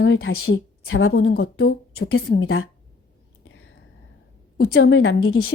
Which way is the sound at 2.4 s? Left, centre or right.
Left.